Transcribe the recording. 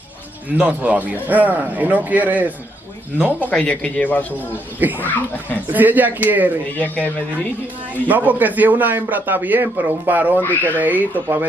No todavía. Ah, y no quiere eso. No, porque ella es que lleva su... Si ella quiere. Ella es que me dirige. No, porque si es una hembra está bien, pero un varón de que de hito para ver.